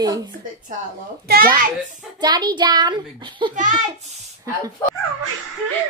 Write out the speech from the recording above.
It's a bit tight, love. Dad! Daddy Dan. Dad! Oh my God.